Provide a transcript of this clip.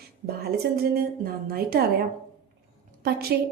ബാലചന്ദ്രന് നന്നായിട്ടറിയാം. പക്ഷേ